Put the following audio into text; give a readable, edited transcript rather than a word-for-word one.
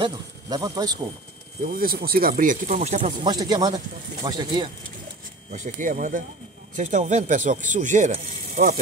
Vendo? Levantou a escova. Eu vou ver se eu consigo abrir aqui para mostrar para... Mostra aqui, Amanda. Mostra aqui. Mostra aqui, Amanda. Vocês estão vendo, pessoal, que sujeira? Ó,